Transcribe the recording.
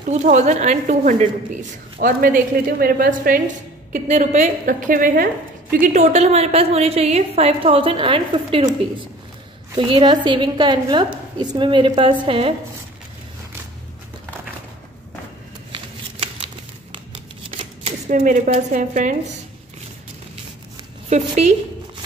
2200 rupees. और मैं देख लेती हूँ मेरे पास फ्रेंड्स कितने रुपए रखे हुए हैं, क्योंकि टोटल हमारे पास होने चाहिए 5050 रुपीज़। तो ये रहा सेविंग का एनवलप, इसमें मेरे पास है फ्रेंड्स 50।